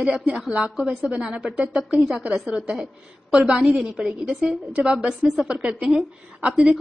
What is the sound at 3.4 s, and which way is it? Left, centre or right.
A woman's voice, centre.